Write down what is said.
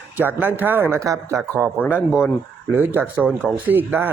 จากด้านข้างนะครับ จากขอบของด้านบน หรือจากโซนของซีกด้าน